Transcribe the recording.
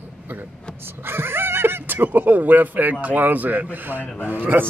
Okay. So, do a whiff and close it. Quick line of that.